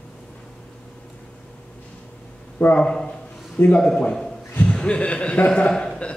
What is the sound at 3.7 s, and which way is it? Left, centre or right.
A man's voice, centre.